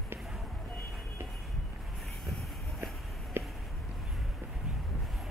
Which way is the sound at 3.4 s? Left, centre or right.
Right.